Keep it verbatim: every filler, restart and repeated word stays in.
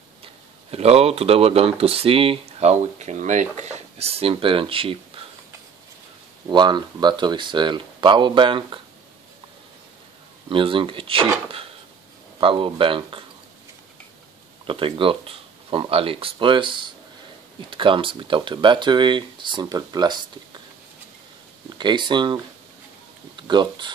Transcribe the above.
Hello, today we're going to see how we can make a simple and cheap one battery cell power bank. I'm using a cheap power bank that I got from AliExpress. It comes without a battery, it's a simple plastic casing. It got